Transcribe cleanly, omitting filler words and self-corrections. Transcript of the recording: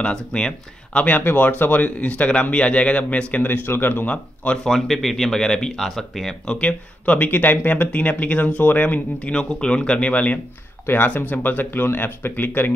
बना सकते हैं। अब यहाँ पे व्हाट्सअप और इंस्टाग्राम भी आ जाएगा जब मैं इसके अंदर इंस्टॉल कर दूंगा, और फ़ोन पे, पेटीएम वगैरह भी आ सकते हैं। ओके, तो अभी के टाइम पे यहाँ पे 3 एप्लीकेशन हो रहे हैं, हम इन तीनों को क्लोन करने वाले हैं। तो यहाँ से हम सिंपल सा क्लोन ऐप्स पे क्लिक करेंगे।